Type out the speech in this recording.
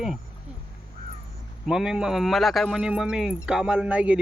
Mummy मला काय म्हणे, मम्मी कामाला नाही गेली.